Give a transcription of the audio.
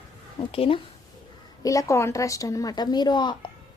ఓకేనా? ఇలా కాంట్రాస్ట్ అనమాట. మీరు.